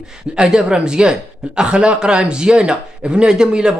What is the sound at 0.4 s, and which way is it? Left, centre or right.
Speech, centre.